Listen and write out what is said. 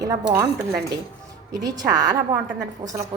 ఇలా బాగుంటుందండి. ఇది చాలా బాగుంటుందండి పూసల.